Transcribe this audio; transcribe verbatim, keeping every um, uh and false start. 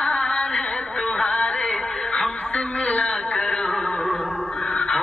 है तुम्हारे, हमसे मिला करो।